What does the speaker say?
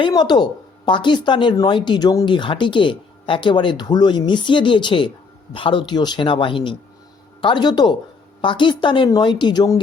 এই মতো পাকিস্তানের 9টি জঙ্গি ঘাঁটিকে একেবারে ধুলোয় মিশিয়ে দিয়েছে ভারতীয় সেনাবাহিনী। কার্যত পাকিস্তানের 9টি জঙ্গি।